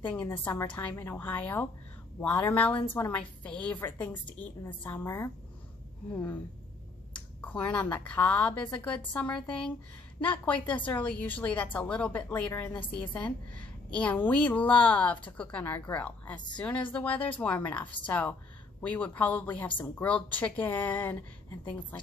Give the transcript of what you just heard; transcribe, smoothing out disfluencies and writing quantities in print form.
Thing in the summertime in Ohio. Watermelon's one of my favorite things to eat in the summer. Corn on the cob is a good summer thing. Not quite this early. Usually that's a little bit later in the season. And we love to cook on our grill as soon as the weather's warm enough. So we would probably have some grilled chicken and things like